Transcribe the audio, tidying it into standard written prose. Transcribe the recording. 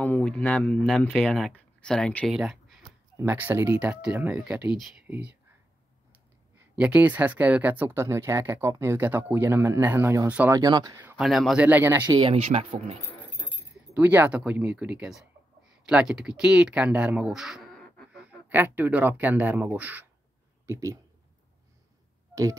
Amúgy nem félnek, szerencsére. Megszelidítettem őket, így. Ugye kézhez kell őket szoktatni, hogyha el kell kapni őket, akkor ugye ne nagyon szaladjanak, hanem azért legyen esélyem is megfogni. Tudjátok, hogy működik ez. És látjátok, hogy két kendermagos, kettő darab kendermagos pipi. Két.